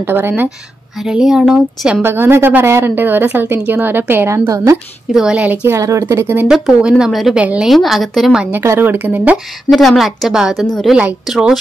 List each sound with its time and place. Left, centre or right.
0.0 s speech: right
0.9 s speech: centre
2.0 s speech: right
4.3 s a woman's voice: right
5.1 s speech: centre
5.4 s speech: right
5.7 s speech: right
6.4 s a woman's voice: centre
7.1 s a woman's voice: centre
7.3 s speech: centre
7.6 s a woman's voice: centre
8.6 s speech: right
9.7 s a woman's voice: centre